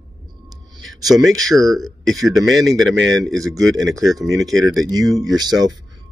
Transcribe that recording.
So make sure if you're demanding that a man is a good and a clear communicator, that you yourself